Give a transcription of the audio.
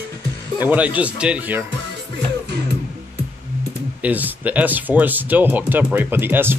And what I just did here is the S4 is still hooked up, right? But the S